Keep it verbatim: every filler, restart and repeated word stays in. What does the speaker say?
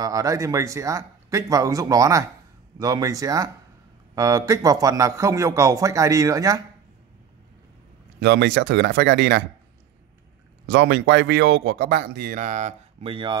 Ở đây thì mình sẽ kích vào ứng dụng đó này. Rồi mình sẽ uh, kích vào phần là không yêu cầu Face i đê nữa nhé. Rồi mình sẽ thử lại Face i đê này. Do mình quay video của các bạn thì là mình uh,